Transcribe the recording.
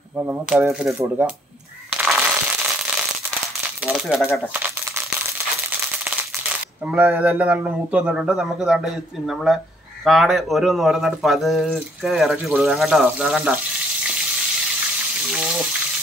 അപ്പോൾ നമ്മൾ കറിവേപ്പില ഇട്ട് കൊടുക്കാം. കുറച്ച് കിടക്കട്ടെ. നമ്മൾ ഇതെല്ലാം നല്ല മൂത്ത് വന്നിട്ടുണ്ട്. നമുക്ക് ദാണ്ട് നമ്മളെ കാട ഓരോന്ന് ഓരോന്നായിട്ട് പതുക്കെ ഇറക്കി കൊടുക്കാം കേട്ടോ. ഇതാ കണ്ട, ഓ.